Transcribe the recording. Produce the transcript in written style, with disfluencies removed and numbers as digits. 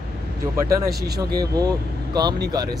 जो बटन है शीशों के वो काम नहीं कर रहे।